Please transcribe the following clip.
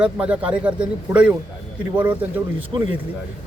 माझ्या कार्यकर्त्यांनी पुढे येऊन ती रिव्हॉल्वर त्यांच्याकडून हिसकून घेतली.